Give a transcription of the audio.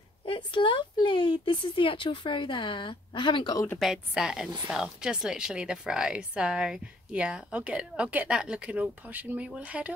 It's lovely. This is the actual throw there. I haven't got all the bed set and stuff, just literally the throw. So yeah, I'll get that looking all posh and we will head